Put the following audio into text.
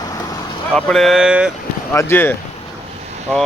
આપણે આજે.